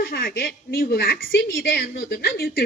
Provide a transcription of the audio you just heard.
ಹಾಗೆ ನೀವು ವ್ಯಾಕ್ಸಿನ್ ಇದೆ ಅನ್ನೋದನ್ನ ನೀವು.